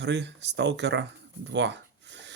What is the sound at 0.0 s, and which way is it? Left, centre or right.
Speech, right.